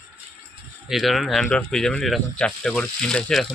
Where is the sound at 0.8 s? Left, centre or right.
Centre.